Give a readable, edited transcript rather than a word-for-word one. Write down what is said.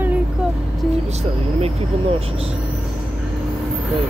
Helicopter. Keep it still. You're gonna make people nauseous. There you